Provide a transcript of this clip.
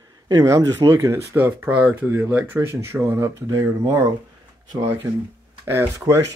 Anyway, I'm just looking at stuff prior to the electrician showing up today or tomorrow so I can ask questions.